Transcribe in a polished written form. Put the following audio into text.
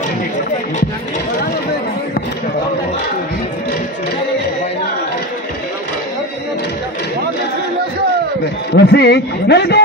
Lasi, nanglitum.